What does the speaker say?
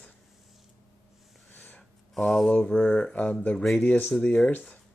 All over the radius of the Earth.